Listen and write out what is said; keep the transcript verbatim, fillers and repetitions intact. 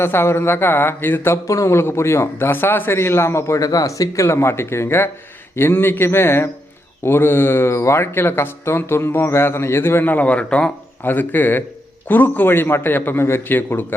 தசாவை இருந்தாக்கா இது தப்புன்னு உங்களுக்கு புரியும். தசா சரியில்லாமல் போயிட்டு தான் சிக்கலில் மாட்டிக்குவீங்க. என்றைக்குமே ஒரு வாழ்க்கையில் கஷ்டம், துன்பம், வேதனை எது வேணாலும் வரட்டும், அதுக்கு குறுக்கு வழி மட்டும் எப்பவுமே வெற்றியை கொடுக்க.